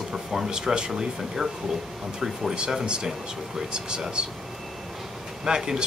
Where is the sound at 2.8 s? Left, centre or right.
Right.